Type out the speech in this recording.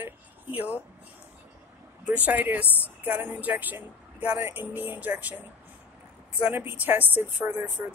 Heel. Bursitis, got an injection, got a knee injection. Gonna be tested further for